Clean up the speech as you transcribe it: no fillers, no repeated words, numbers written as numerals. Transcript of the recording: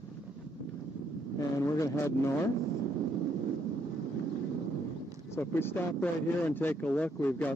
And we're going to head north. So if we stop right here and take a look, we've got